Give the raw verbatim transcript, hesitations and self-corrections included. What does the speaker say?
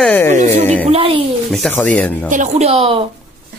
Unos auriculares. Me estás jodiendo. Te lo juro.